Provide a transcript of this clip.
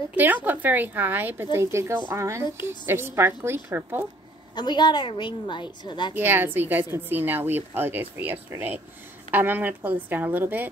They don't go up very high, but they did go on. They're sparkly purple. And we got our ring light, so that's Yeah, so you guys can see now. We apologize for yesterday. I'm going to pull this down a little bit.